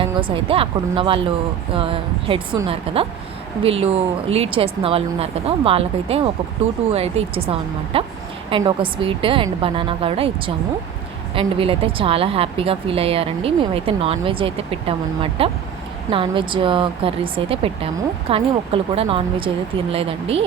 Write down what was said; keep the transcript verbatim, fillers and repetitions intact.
Mangoes అయితే అక్కడ ఉన్న వాళ్ళు హెడ్స్ ఉన్నారు కదా, వీళ్ళు లీడ్ చేస్తున్న వాళ్ళు ఉన్నారు కదా, వాళ్ళకైతే ఒక్కొక్క టూ టూ అయితే ఇచ్చేసాం అనమాట. అండ్ ఒక sweet and banana కూడా ఇచ్చాము. అండ్ వీళ్ళైతే చాలా హ్యాపీగా ఫీల్ అయ్యారండి. మేమైతే నాన్ వెజ్ అయితే పెట్టామన్నమాట. Non veg curries అయితే పెట్టాము. కానీ ఒక్కరు కూడా నాన్ వెజ్ అయితే తినలేదండి.